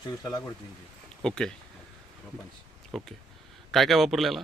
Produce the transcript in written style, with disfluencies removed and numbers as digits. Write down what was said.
24ला लागवड त्यांची. रोपांची. ओके, काय काय वापरलं याला?